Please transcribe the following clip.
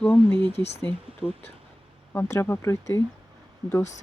Диплом не є дійсний тут. Вам треба пройти до.